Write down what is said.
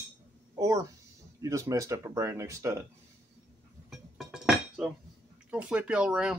Or you just messed up a brand new stud. So, go flip y'all around.